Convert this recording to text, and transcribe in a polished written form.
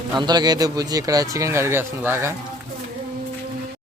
అంతలోకైతే బుజ్జి ఇక్కడ చికెన్ కడిగేస్తుంది బాగా.